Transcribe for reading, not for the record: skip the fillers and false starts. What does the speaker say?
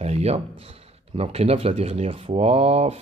هي كنا بقينا في la dernière fois.